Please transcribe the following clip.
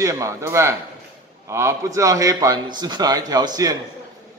线嘛，对不对？啊，不知道黑板是哪一条线。